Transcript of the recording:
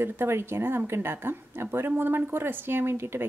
തീർത്ത വഴിക്ക് തന്നെ നമുക്ക് ഉണ്ടാക്കാം. അപ്പോൾ ഒരു 3 മണിക്കൂർ റെസ്റ്റ് ചെയ്യാൻ വേണ്ടിയിട്ട്.